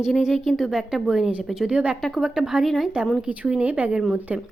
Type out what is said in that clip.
নিজে নিজেই কিন্তু ব্যাগটা বয়ে নিয়ে যাবে। যদিও ব্যাগটা খুব একটা ভারী নয়, তেমন কিছুই নেই ব্যাগের মধ্যে।